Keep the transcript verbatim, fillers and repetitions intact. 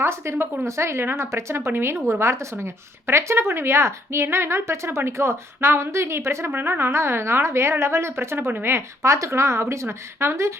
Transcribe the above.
காசு திரும்ப கொடுங்க சார், இல்லைனா நான் பிரச்சனை பண்ணுவேன்னு ஒரு வார்த்தை சொன்னேங்க. பிரச்சனை பண்ணுவியா? நீ என்ன வேணாலும் பிரச்சனை பண்ணிக்கோ, நான் வந்து நீ பிரச்சனை பண்ணனா நானா நானாக வேறு லெவலு பிரச்சனை பண்ணுவேன், பார்த்துக்கலாம் அப்படின்னு சொன்னேன். நான் வந்து.